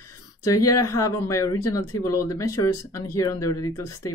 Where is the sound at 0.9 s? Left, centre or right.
Centre.